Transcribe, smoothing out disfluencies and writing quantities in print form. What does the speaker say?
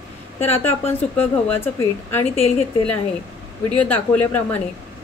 तर आता आपण सुकं गव्हाचं पीठ आणि तेल घेतलेलं आहे व्हिडिओ दाखवल्याप्रमाणे.